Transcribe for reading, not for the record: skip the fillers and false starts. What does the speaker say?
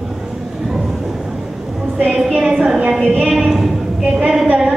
¿Ustedes quiénes son y a qué vienen? ¿Qué territorio?